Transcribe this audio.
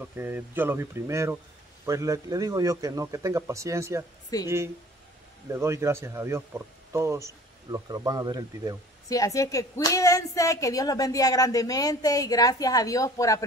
Que yo lo vi primero. Pues le digo yo que no, que tenga paciencia. Sí. Y le doy gracias a Dios por todos los que los van a ver el video. Sí, así es que cuídense, que Dios los bendiga grandemente y gracias a Dios por aprender.